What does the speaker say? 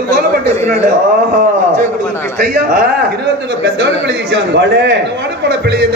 పట్టేస్తున్నాడు. కిష్టయ్య ఇరువద్దులో పెద్దవాడు పెళ్లి చేశాను, వాడు కూడా పెళ్లి.